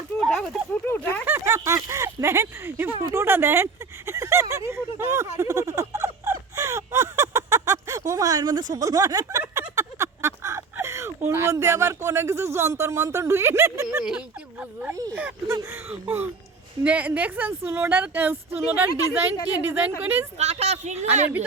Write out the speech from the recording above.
দেন, এই ফুটোটা দেন। ও মা, এর মধ্যে সবল মারে, ওর মধ্যে আবার কোনো কিছু যন্তর মন্তর ঢুকে দেখছেন চুলোটার ডিজাইন কি ডিজাইন করিস। আর এর ভিতর।